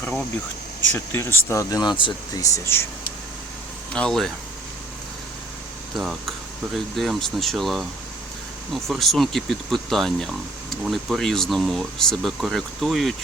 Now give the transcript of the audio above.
Пробіг 411 тисяч. Але так, перейдемо спочатку. Ну, форсунки під питанням. Вони по-різному себе коректують.